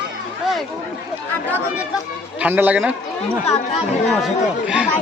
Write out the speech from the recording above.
ঠান্ডা লাগে না?